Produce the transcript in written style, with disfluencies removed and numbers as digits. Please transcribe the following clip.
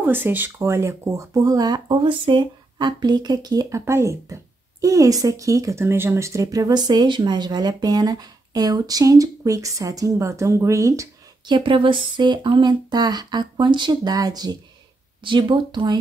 Você escolhe a cor por lá ou você aplica aqui a paleta. E esse aqui, que eu também já mostrei para vocês, mas vale a pena, é o Change Quick Setting Button Grid, que é para você aumentar a quantidade de botões.